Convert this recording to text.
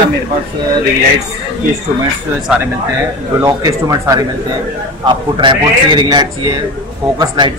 मेरे पास ring lights के instruments सारे मिलते हैं, ब्लॉक के इंस्ट्रूमेंट सारे मिलते हैं। आपको ट्राइपॉड चाहिए, रिंग लाइट चाहिए, फोकस लाइट।